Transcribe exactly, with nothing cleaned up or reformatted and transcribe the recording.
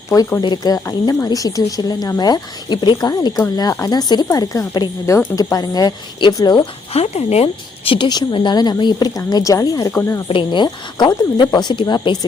போய் கொண்டு இருக்கு. இந்த மாதிரி சுச்சுவேஷனில் நாம இப்படி காதலிக்கோம்ல, அதான் சிரிப்பாக இருக்குது அப்படிங்கிறதும், இங்கே பாருங்க, எவ்வளோ ஹார்டான சுச்சுவேஷன் வந்தாலும் நம்ம எப்படி தாங்க ஜாலியாக இருக்கணும் அப்படின்னு கௌதம் வந்து பாசிட்டிவாக பேசி.